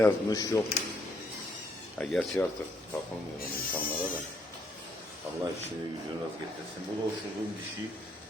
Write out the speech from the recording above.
Yazmış yok. Ha, gerçi artık takılmıyorum insanlara da. Allah işini gücünü rast getirsin. Bu da uçurduğum dişi.